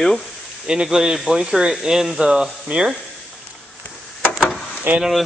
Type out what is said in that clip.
Integrated blinker in the mirror. And under the